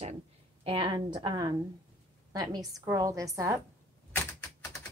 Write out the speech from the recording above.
And let me scroll this up.